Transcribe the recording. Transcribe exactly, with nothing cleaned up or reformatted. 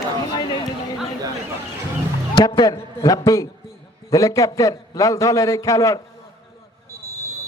Captain রাব্বি, দলের captain, লাল দলের এই খেলোয়াড়।